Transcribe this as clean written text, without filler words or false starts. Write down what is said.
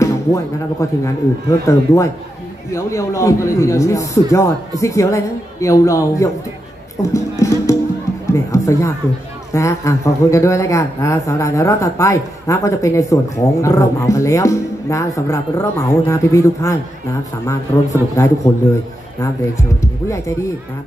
หนองบ้วยนะครับแล้วก็ทีมงานอื่นเพิ่มเติมด้วย เขียวเรียวรองกันเลยทีเดียวเชียว สุดยอดสีเขียวอะไรนะ เรียวรอง เขียว แหมเอาซะยากเลยนะฮะขอบคุณกันด้วยแล้วกันนะสำหรับในรอบถัดไปนะก็จะเป็นในส่วนของรอบเหมากันแล้วนะสำหรับรอบเหมานะพี่ๆทุกท่านนะสามารถร่วมสนุกได้ทุกคนเลยนะเรียนเชิญผู้ใหญ่ใจดีนะ